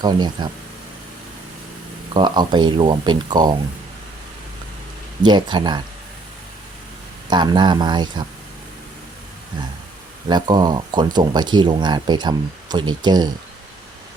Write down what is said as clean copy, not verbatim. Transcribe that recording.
ก็เนี่ยครับ ก็เอาไปรวมเป็นกอง แยกขนาด ตามหน้าไม้ครับ แล้วก็ขนส่งไปที่โรงงานไปทำเฟอร์นิเจอร์